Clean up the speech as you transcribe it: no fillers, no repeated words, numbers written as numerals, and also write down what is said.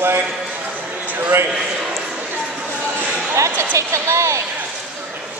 Leg to your right. That's it, take the leg.